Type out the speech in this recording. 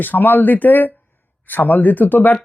সামাল দিতে তো ব্যর্থ।